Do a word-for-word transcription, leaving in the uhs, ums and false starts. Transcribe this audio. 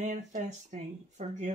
Manifesting forgiveness.